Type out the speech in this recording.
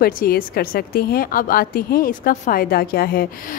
Purchase कर सकते हैं। अब आते हैं इसका फ़ायदा क्या है।